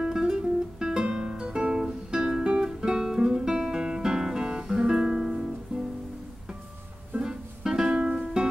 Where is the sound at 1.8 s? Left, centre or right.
Centre.